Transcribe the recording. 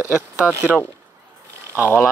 यतातिर हावा।